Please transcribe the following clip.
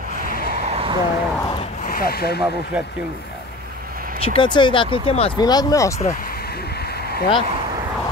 Da. Uitați, am avut 7 luni. Și căței, dacă îi chemați, vin la dumneavoastră. Da?